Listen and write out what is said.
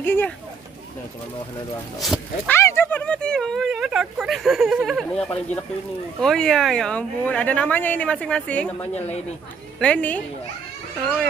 Giginya. Nah, cuma bawahnya doang. Ay, cepat mati. Oh ya, takut. Ini yang paling jinak tuh ini. Oh iya, ya ampun. Ada namanya ini masing-masing. Ini namanya Leni. Leni? Iya. Oh.